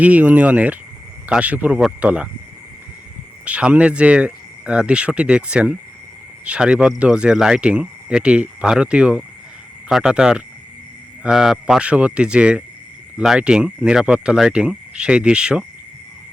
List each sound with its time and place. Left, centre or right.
0.0 s speech: right
3.4 s speech: centre